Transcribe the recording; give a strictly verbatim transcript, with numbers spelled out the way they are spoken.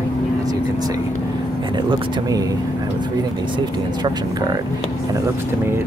as you can see. And it looks to me, I was reading the safety instruction card, and it looks to me